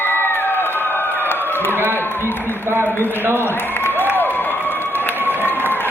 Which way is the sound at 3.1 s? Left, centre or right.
Right.